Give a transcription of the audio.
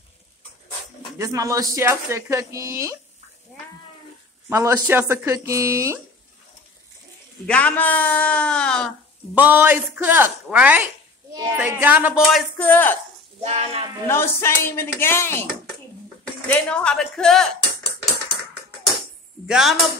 This is my little chefs, they're cooking. Yeah. My little chefs are cooking. Ghana boys cook, right? Yeah. Say Ghana boys cook. Ghana boys. No shame in the game. They know how to cook. Ghana.